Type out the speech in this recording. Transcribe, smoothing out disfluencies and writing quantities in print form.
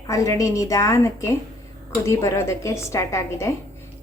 Already ನಿಧಾನಕ್ಕೆ ಕುದಿ ಬರೋದಕ್ಕೆ ಸ್ಟಾರ್ಟ್ ಆಗಿದೆ.